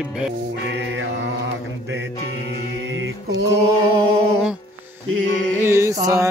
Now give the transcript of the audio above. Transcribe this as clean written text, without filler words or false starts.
Gureak betiko izan.